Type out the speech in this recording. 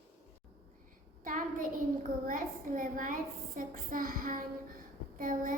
Там, де Інгулець зливається з Саксаганню.